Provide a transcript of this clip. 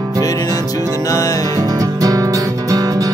Fading into the night.